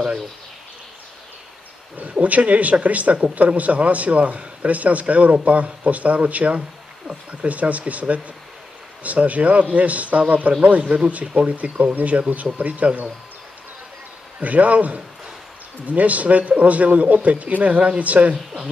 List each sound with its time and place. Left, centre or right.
2.0 s a man's voice: right
14.4 s a man's voice: right